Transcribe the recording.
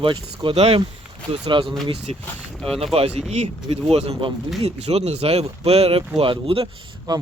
Бачите, складаємо тут зразу на місці, на базі і відвозимо вам. Ні, жодних зайвих переплат буде. Вам.